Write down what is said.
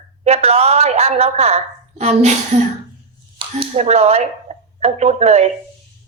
เรียบร้อยอั้นแล้วค่ะ อัน เรียบร้อย ทั้งชุดเลย